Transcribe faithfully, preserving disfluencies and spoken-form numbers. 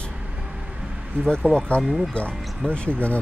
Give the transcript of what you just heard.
E vai colocar no lugar. Vai chegando.